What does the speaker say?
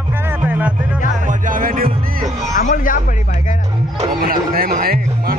मजा આવે नी. आम्हाला जा पडी बाय काय. टाइम आहे.